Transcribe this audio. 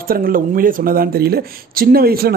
சாஸ்திரங்களில் உண்மையிலேயே சொன்னதான்னு தெரியல. சின்ன வயசில்.